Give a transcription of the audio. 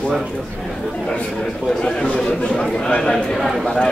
Fuertes. Después de esos tiros yo tenía que estar preparado.